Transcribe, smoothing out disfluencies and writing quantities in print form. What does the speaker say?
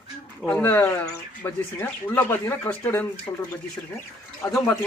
அந்த பஜ்ஜீஸுங்க. உள்ளே பார்த்தீங்கன்னா க்ரஸ்டடுன்னு சொல்கிற பஜ்ஜீஸ் இருக்குது. அதுவும் பார்த்தீங்கன்னா.